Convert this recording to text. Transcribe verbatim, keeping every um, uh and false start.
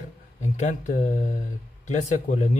ان كانت كلاسيك ولا.